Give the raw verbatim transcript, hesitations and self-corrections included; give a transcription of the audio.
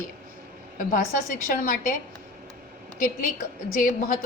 ભાષા શિક્ષણ માટે કેટલીક જે મહત્વ.